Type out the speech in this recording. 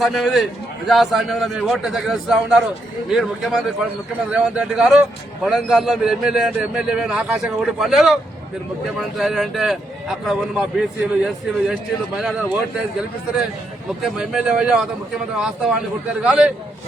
ఇది ప్రజాస్వామ్యంలో మీరు ఓట్లు దగ్గర ఉన్నారు. మీరు ముఖ్యమంత్రి రేవంత్ రెడ్డి గారు కొడంగల్లో మీరు ఎమ్మెల్యే అంటే ఎమ్మెల్యే ఆకాశంగా ఓడి పడలేదు. మీరు ముఖ్యమంత్రి అంటే అక్కడ ఉన్న మా బీసీలు, ఎస్సీలు, ఎస్టీలు, మైనార్టీలు ఓట్లు వేసి గెలిపిస్తేనే ఎమ్మెల్యే అయ్యా అతను ముఖ్యమంత్రి వాస్తవాన్ని గుర్తెరగాలి.